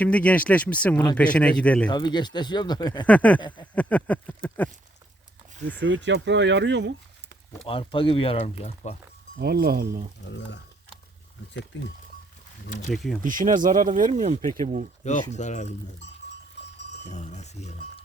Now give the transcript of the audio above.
Şimdi gençleşmişsin bunun peşine gideli. Tabii gençleşiyorum da. Bu söğüt yaprağı yarıyor mu? Bu arpa gibi yararmış arpa. Allah Allah. Allah. Çektin mi? Çekiyor. Dişine zarar vermiyor mu peki bu? dişine? Yok zarar vermez. Ya nasıl yarar?